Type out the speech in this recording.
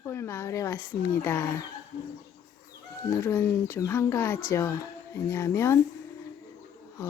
시골 마을에 왔습니다. 오늘은 좀 한가하죠. 왜냐하면